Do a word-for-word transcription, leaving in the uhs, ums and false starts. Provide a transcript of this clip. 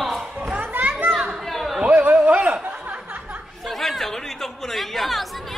好难哦！我会，我会，我会了。手和脚的律动不能一样。老师，你。